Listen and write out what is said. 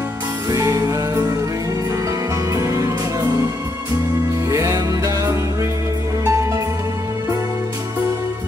River, river, and I'm real.